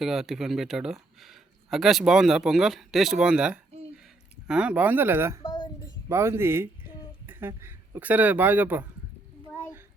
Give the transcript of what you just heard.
Tiffin పెట్టాడు. ఆకాష్, బాగుందా pongal? Taste బాగుందా? బాగుందా లేదా? బాగుంది. ఒకసారి బాగా చెప్పు.